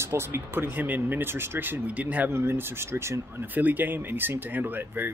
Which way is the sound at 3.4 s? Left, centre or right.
Right.